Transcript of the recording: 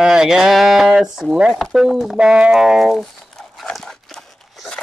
All right, guys, select foosballs.